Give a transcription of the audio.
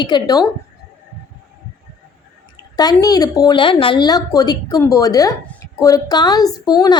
கொதிக்கட்டும். தண்ணி இது போல் நல்லா கொதிக்கும் போது ஒரு 1/4 ஸ்பூன்.